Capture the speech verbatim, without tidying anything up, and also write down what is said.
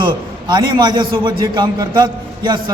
आणि माझ्यासोबत जे काम करतात या.